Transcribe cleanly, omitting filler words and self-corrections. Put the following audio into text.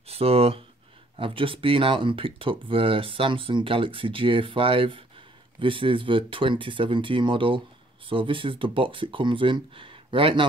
So I've just been out and picked up the Samsung Galaxy J5. This is the 2017 model. So this is the box it comes in. Right now.